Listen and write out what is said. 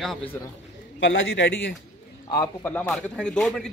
यहाँ पे ज़रा पल्ला जी रेडी है, आपको पल्ला मार के दिखाएंगे। 2 मिनट की।